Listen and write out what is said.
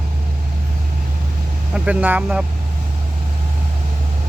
มันเป็นน้ำนะครับ